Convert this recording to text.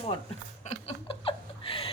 หมด